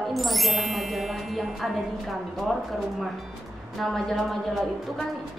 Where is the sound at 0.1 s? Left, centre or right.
Centre.